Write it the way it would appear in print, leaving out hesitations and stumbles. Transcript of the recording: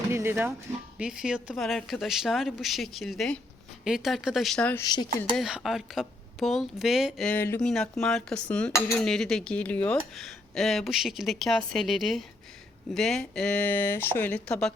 Lira bir fiyatı var arkadaşlar bu şekilde. Evet arkadaşlar, şu şekilde Arka Pol ve Luminak markasının ürünleri de geliyor. Bu şekilde kaseleri ve şöyle tabak.